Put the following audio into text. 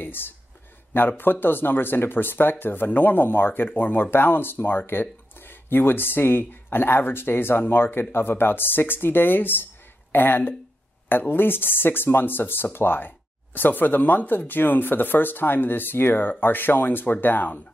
Now, to put those numbers into perspective, a normal market or more balanced market, you would see an average days on market of about 60 days and at least 6 months of supply. So for the month of June, for the first time this year, our showings were down.